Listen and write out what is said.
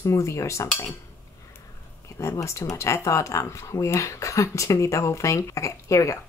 Smoothie or something. Okay, that was too much. I thought we are going to need the whole thing. Okay, here we go.